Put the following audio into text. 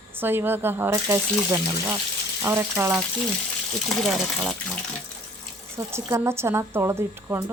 So ಇವಾಗ ಅವರೆಕಾಯಿ season ಅಲ್ವಾ, ಅವರೆಕಾಳು ಹಾಕಿ ಹಿಚ್ಕಿದ ಅವರೆಕಾಳು ಹಾಕಿ ಮಾಡ್ತೀವಿ. ಸೊ ಚಿಕನ್ನ ಚೆನ್ನಾಗಿ ತೊಳೆದು ಇಟ್ಕೊಂಡು.